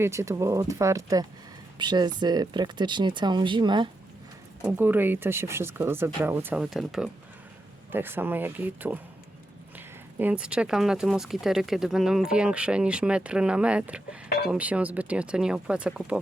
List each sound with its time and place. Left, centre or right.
0.0 s speech: centre
4.6 s speech: centre